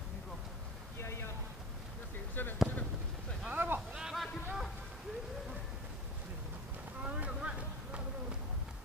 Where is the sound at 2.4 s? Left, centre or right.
Left.